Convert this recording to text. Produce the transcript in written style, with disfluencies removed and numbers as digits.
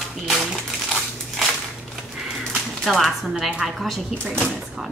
The last one that I had. Gosh, I keep forgetting what it's called.